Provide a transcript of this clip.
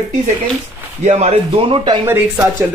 30 seconds ये हमारे दोनों टाइमर एक साथ चल।